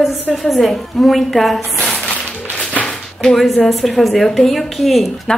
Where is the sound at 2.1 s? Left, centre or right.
Left.